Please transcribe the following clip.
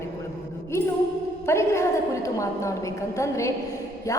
ಮಾಡಿಕೊಳ್ಳಬಹುದು. ಇನ್ನು ಪರಿಗ್ರಹದ ಕುರಿತು ಮಾತನಾಡಬೇಕಂತಂದರೆ.